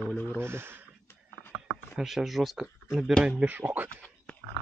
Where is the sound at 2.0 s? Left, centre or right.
Centre.